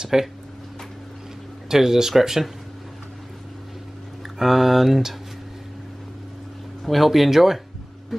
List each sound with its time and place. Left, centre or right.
0.0 s speech: centre
1.7 s speech: centre
4.4 s speech: centre
6.8 s speech: centre